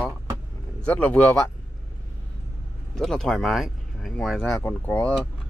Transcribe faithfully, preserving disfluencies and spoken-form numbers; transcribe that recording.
Rất là vừa vặn, rất là thoải mái. Đấy, ngoài ra còn có.